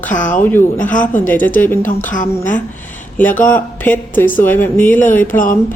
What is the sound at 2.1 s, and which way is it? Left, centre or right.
Speech, left.